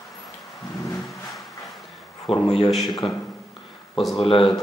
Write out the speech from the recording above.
Форма ящика позволяет.